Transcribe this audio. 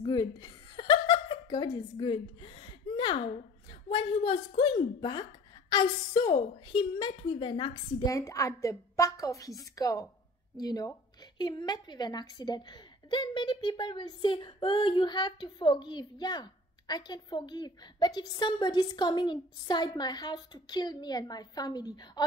Good. God is good. Now, when he was going back, I saw he met with an accident at the back of his car. You know, he met with an accident. Then many people will say, "Oh, you have to forgive." Yeah, I can forgive. But if somebody's coming inside my house to kill me and my family,